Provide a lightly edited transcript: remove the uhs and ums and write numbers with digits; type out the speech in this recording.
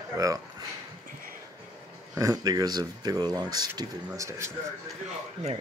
Well, there goes a big old long stupid mustache thing. There.